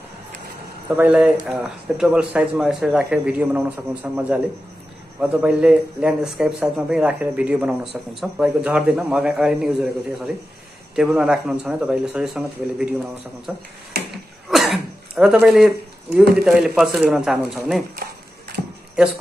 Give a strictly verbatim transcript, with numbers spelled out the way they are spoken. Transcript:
तपाईलाई पेट्रोबल साइजमा यसरी राखेर भिडियो बनाउन सक्नुहुन्छ मजाले, वा तपाईले ल्यान्डस्केप साइजमा पनि राखेर भिडियो बनाउन सक्नुहुन्छ। तपाईको झर्दैन, म अगाडि नै युज गरेको थिएँ। यसरी टेबलमा राख्नुहुन्छ भने तपाईले सजिलैसँग तपाईले भिडियो बनाउन सक्नुहुन्छ। र तपाईले यो यदि तपाईले पर्चेज गर्न चाहनुहुन्छ भने यसको।